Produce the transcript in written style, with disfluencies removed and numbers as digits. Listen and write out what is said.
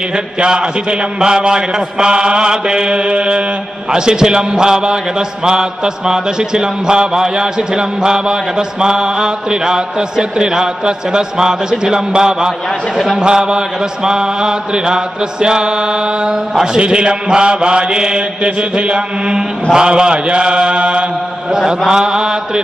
धृत्या अशिथिलं भावाय तस्मात्। अशिथिलं भावाय तस्मात् तस्मादशिथिलं भावायाशिथिलं भावाय तस्मात् त्रिरात्रस्य त्रिरात्रस्य तस्मादशिथिलं भावायाशिथिलं भावाय तस्मात् त्रिरात्रस्य। अशिथिलं भावायेत्यशिथिलं भावाय तस्मात्।